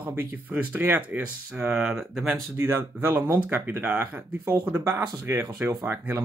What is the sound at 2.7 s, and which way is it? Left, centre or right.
Speech, right.